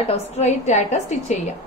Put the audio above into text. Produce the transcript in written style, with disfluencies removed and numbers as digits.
കേട്ടോ, സ്ട്രെയിറ്റ് ആയിട്ട് സ്റ്റിച്ച് ചെയ്യുക.